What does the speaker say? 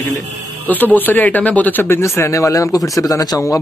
के लिए। दोस्तों बहुत सारी आइटम है, बहुत अच्छा बिजनेस रहने वाला है। मैं आपको फिर से बताना चाहूंगा।